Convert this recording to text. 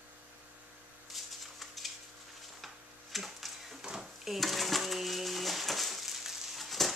A.